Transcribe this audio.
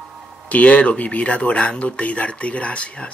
Quiero vivir adorándote y darte gracias.